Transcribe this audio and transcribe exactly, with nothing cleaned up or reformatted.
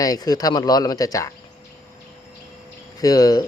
คือถ้ามันร้อนแล้วมันจะจาก คือ